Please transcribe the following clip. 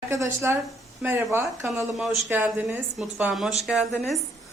Arkadaşlar merhaba, kanalıma hoş geldiniz, mutfağıma hoş geldiniz.